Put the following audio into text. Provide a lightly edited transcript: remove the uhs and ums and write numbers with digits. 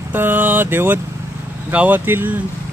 आता देवद गावातील.